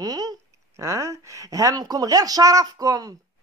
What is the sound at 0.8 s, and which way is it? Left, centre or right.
A woman's voice, right.